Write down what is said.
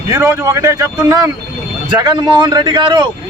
ఈ రోజు ఒకటే చెప్తున్నాం, జగన్మోహన్ రెడ్డి గారు.